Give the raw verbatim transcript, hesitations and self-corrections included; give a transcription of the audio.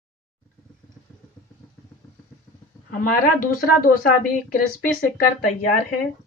हमारा दूसरा डोसा भी क्रिस्पी सिककर तैयार है।